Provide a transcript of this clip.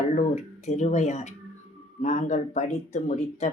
கல்லூர், திருவையார். நாங்கள் படித்து முடித்த.